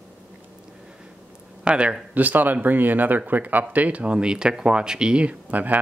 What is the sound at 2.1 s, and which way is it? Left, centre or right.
Speech, right.